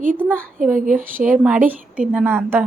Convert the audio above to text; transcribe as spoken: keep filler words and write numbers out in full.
ಇದನ್ನು ಇವಾಗ ಶೇರ್ ಮಾಡಿ ತಿನ್ನೋಣ ಅಂತ.